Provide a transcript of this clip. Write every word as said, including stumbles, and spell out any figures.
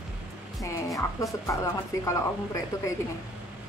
Nih, aku suka banget sih kalau ombre tuh kayak gini.